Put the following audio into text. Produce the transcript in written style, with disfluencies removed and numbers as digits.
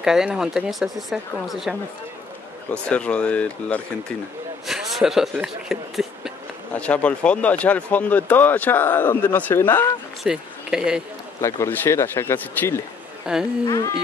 Cadenas montañosas esas, ¿cómo se llaman? Los cerros de la Argentina. Cerros de la Argentina. Allá por el fondo, allá al fondo de todo, allá donde no se ve nada. Sí, ¿qué hay ahí? La cordillera, allá casi Chile. Ah, y